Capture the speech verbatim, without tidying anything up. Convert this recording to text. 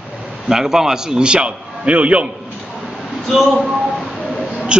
哪个方法是无效的，没有用的？猪。